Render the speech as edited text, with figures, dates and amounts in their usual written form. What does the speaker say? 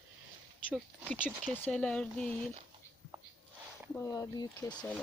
Çok küçük keseler değil. Bayağı büyük keseler.